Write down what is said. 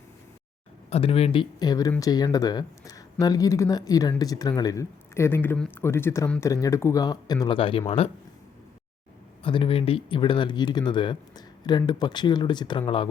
അതിനുവേണ്ടി ഏവരും ചെയ്യേണ്ടത് നൽകിയിരിക്കുന്ന ഈ രണ്ട് ചിത്രങ്ങളിൽ ഏതെങ്കിലും ഒരു ചിത്രം തിരഞ്ഞെടുക്കുക എന്നുള്ള കാര്യമാണ്. അതിനുവേണ്ടി ഇവിടെ നൽകിയിരിക്കുന്നത് രണ്ട് പക്ഷികളുടെ ചിത്രങ്ങളാകുന്നു.